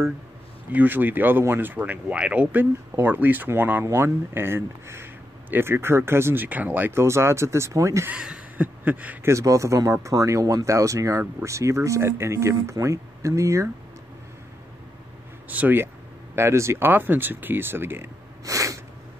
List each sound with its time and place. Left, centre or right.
0.7 s speech: right
6.9 s speech: right
8.1 s speech: centre
8.5 s a sound: right
9.2 s speech: right
15.5 s speech: right
16.3 s speech: right
18.4 s sneeze: right